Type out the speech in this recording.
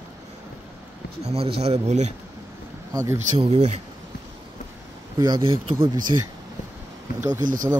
हमारे सारे भोले आगे पीछे हो गए, कोई आगे एक तो कोई पीछे, मैं तो अकेले चला।